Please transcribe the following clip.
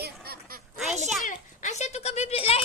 Aisyah. Aisyah tukar Beyblade lain.